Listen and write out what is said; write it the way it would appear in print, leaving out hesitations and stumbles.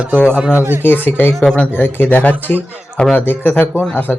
তো আপনাদেরকে সেটা একটু আপনাদেরকে দেখাচ্ছি, আপনারা দেখতে থাকুন। আশা।